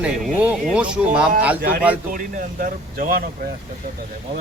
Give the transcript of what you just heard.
નહીં, હું શું આલતુ ફાલતુ તોડીને અંદર જવાનો પ્રયાસ કરતા હતા સાહેબ. હવે.